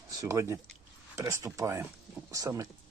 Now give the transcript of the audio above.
Сьогодні приступаємо. Саме.